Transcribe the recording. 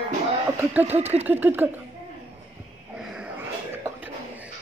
Good, good, good, good, good, good, good.